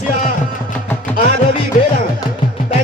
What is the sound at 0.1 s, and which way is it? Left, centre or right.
Music, left.